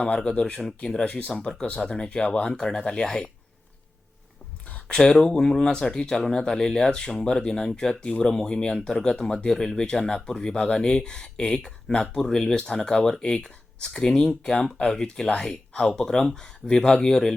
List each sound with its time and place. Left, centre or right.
0.0 s speech: centre
4.9 s speech: centre